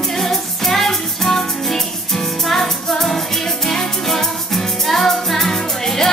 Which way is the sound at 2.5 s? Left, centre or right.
Centre.